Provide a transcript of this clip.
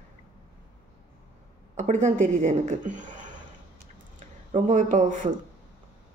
அப்படி தான் தெரியுது எனக்கு. ரொம்பவே பவர்ஃபுல்.